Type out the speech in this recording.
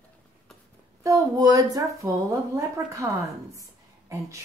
The woods are full of leprechauns and